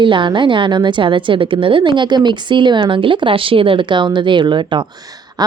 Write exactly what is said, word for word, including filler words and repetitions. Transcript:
ാണ് ഞാനൊന്ന് ചതച്ചെടുക്കുന്നത്. നിങ്ങൾക്ക് മിക്സിയിൽ വേണമെങ്കിൽ ക്രഷ് ചെയ്തെടുക്കാവുന്നതേ ഉള്ളൂ കേട്ടോ.